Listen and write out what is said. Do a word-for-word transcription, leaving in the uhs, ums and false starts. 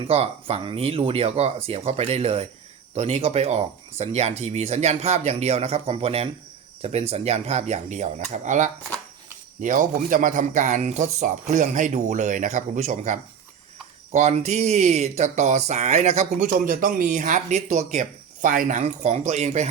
ก็ฝั่งนี้รูเดียวก็เสียบเข้าไปได้เลย ตัวนี้ก็ไปออกสัญญาณทีวี สัญญาณภาพอย่างเดียวนะครับ component จะเป็นสัญญาณภาพอย่างเดียวนะครับเอาละ เดี๋ยวผมจะมาทำการทดสอบเครื่องให้ดูเลยนะครับคุณผู้ชมครับ ก่อนที่จะต่อสายนะครับ คุณผู้ชมจะต้องมีฮาร์ดดิสก์ตัวเก็บไฟล์หนังของตัวเองไป